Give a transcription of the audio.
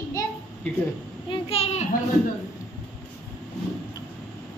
ठीक है।